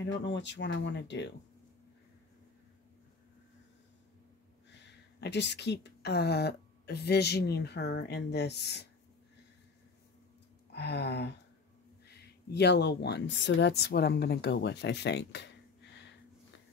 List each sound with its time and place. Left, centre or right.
0.0 s a woman's voice: left
5.2 s a woman's voice: left
10.7 s a woman's voice: left